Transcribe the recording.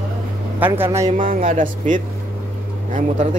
Kan karena emang nggak ada speed, nah muter.